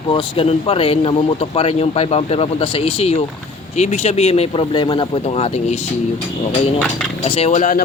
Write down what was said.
Tapos ganun pa rin, namumutok pa rin yung 5 ampere papunta sa ECU. Ibig sabihin may problema na po itong ating ECU. Okay, no? Kasi wala na.